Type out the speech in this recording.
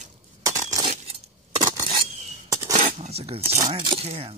That's a good size can.